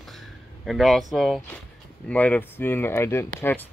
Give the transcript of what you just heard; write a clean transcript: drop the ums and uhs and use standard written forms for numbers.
And also, you might have seen that I didn't touch